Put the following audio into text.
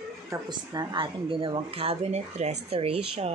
Tapos na ang ating ginawang cabinet restoration.